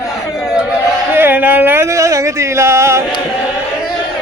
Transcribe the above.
येणार नाही तुझ्या संगतीला.